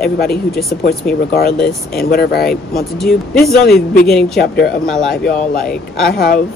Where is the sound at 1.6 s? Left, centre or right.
Centre.